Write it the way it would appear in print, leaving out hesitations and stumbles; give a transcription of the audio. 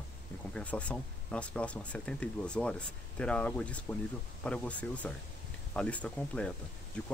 Em compensação, nas próximas 72 horas terá água disponível para você usar. A lista completa de